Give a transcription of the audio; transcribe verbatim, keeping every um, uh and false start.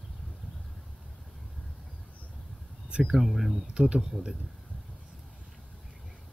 Цікаво йому, хто то ходить.